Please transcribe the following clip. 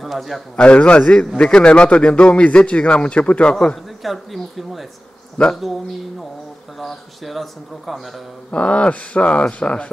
Ajuns la zi acum. Ai ajuns la zi? De când ai luat-o? Din 2010, când am început eu acolo? Da, chiar primul filmuleț. A fost 2009, pe la sfârșit, erați într-o cameră. Așa.